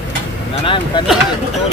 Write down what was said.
Nanai kanne.